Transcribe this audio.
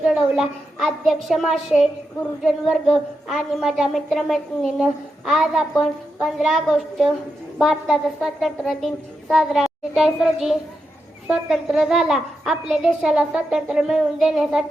घडवला. अध्यक्ष महाशय, गुरुजन वर्ग आणि माझ्या मित्रमैत्रिणींनो, आज आपण 15 ऑगस्ट भारताचा स्वातंत्र्य दिन साजरा. 47 रोजी स्वतंत्र झाला. आपल्या देशाला स्वातंत्र्य मिळवून देण्यासाठी.